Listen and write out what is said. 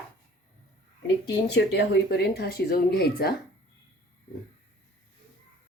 आणि 3 शिट्या होईपर्यंत हा शिजवून घ्यायचा.